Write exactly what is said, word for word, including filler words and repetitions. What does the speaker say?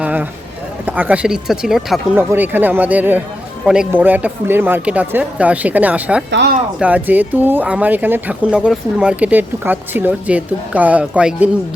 আকাশের ইচ্ছা ছিল ঠাকুরনগরে এখানে আমাদের অনেক বড় একটা ফুলের মার্কেট আছে, তা সেখানে আসার। তা যেহেতু আমার এখানে ঠাকুরনগরের ফুল মার্কেটে একটু কাজ ছিল, যেহেতু কয়েকদিন।